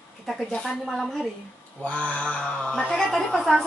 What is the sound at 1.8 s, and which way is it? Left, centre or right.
Mantra, centre.